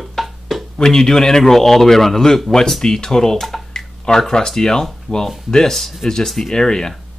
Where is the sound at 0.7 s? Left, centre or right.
Centre.